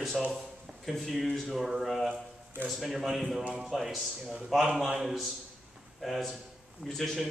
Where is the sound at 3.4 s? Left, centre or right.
Right.